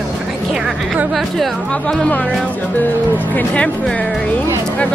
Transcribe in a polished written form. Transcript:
I can't. We're about to hop on the monorail to Contemporary.